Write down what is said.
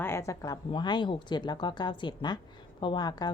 แอดจะกลับหัวให้ 67 แล้วก็ 97 นะ เพราะว่า